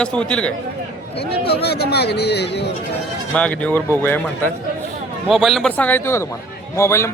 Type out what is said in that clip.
जास्त होतील काय? कमी बघू आता मागणी याच्यावर. मागणीवर बघूया म्हणताय. मोबाईल नंबर सांगायचो का तुम्हाला मोबाईल नंबर?